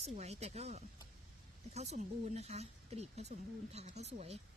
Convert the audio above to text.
สวยแต่เขาสมบูรณ์นะคะ กลีบเขาสมบูรณ์ขาเขาสวย